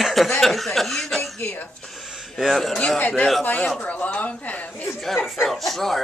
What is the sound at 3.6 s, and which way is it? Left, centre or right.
Speech, left.